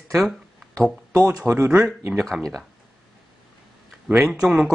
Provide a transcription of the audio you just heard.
독도 조류를 입력합니다. 왼쪽 눈금.